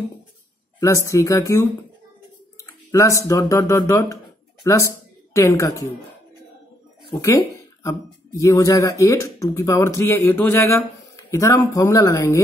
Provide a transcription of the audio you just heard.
Plus 3 का cube plus dot dot dot dot plus 10 का cube. Okay, अब ये हो जाएगा 8, 2 की पावर 3 है, 8 हो जाएगा। इधर हम फॉर्मूला लगाएंगे।